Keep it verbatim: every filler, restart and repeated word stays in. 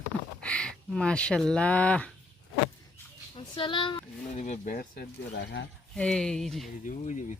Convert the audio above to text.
মাশাল্লাহ। এগুলো দিবে ব্যাট সাইড দিয়ে রাখা। এই যে। এই যে ওই যে।